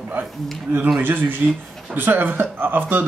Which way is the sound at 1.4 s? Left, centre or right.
Right.